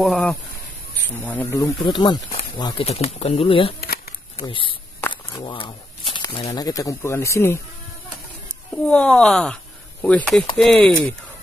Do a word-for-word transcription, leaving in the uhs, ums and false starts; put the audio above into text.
Wow, semuanya berlumpur teman. Wah, kita kumpulkan dulu ya. Wis. Wow, mainannya kita kumpulkan di sini. Wah, wehehe.